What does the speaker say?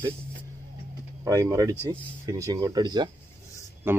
Primer അടിച്ച് finishing coat അടിച്ചാൽ.